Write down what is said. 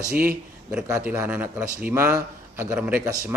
Kasih, berkatilah anak-anak kelas 5 agar mereka semangat.